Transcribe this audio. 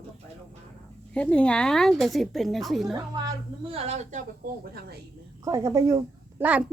เฮ็ดอีหยังจังสิเป็นจังซี่เนาะ ว่าเมื่อเราเจ้าไปโค้งไปทางไหนอีกเนี่ย ข่อยก็ไปอยู่ร้าน